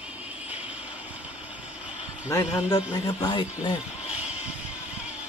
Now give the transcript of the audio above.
900 megabyte left.